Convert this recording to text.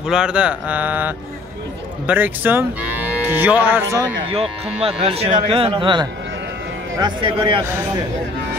Bularda 1-2 so'm yo arzon yo qimmat bo'lishi mumkin. Mana. Rossiya ko'ryapsiz.